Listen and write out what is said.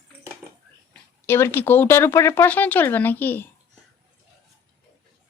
এবার কি কৌটার উপরে পড়াশোনা চলবে নাকি?